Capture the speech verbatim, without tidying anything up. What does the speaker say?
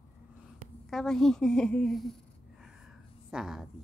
かわいいね。さあ。